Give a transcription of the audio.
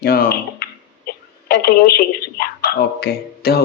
ও। এর থেকে বেশি কিছু না। ওকে, তে।